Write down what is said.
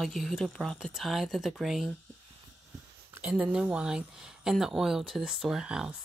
Yehuda brought the tithe of the grain and the new wine and the oil to the storehouse.